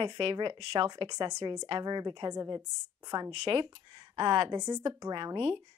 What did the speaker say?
My favorite shelf accessories ever because of its fun shape. This is the Brownie.